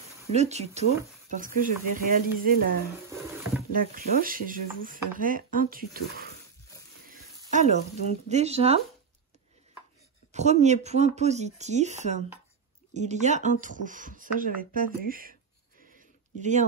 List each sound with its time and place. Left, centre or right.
0.2 s speech: centre
7.5 s speech: centre
10.3 s speech: centre
16.3 s speech: right